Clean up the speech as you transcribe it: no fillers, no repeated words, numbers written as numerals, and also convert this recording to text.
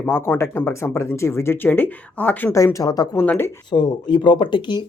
మా కాంటాక్ట్ నెంబర్కి సంప్రదించి విజిట్ చేయండి. ఆక్షన్ టైం చాలా తక్కువ ఉందండి. సో ఈ ప్రాపర్టీకి